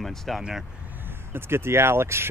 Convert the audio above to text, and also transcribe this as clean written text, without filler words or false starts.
Comments down there. Let's get the Alex.